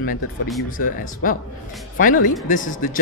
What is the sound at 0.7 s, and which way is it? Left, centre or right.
Speech, left.